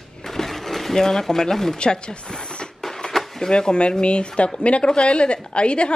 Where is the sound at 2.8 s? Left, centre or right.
Centre.